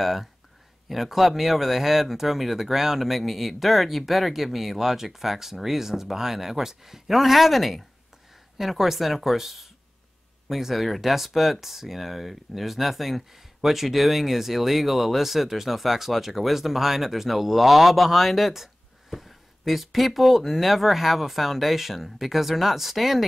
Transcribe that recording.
club me over the head and throw me to the ground and make me eat dirt, you better give me logic, facts, and reasons behind that. Of course, you don't have any. And of course, then, when you say you're a despot, there's nothing, what you're doing is illegal, illicit, there's no facts, logic, or wisdom behind it, there's no law behind it. These people never have a foundation because they're not standing.